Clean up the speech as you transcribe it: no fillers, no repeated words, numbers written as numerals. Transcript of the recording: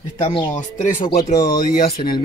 Estamos 3 o 4 días en el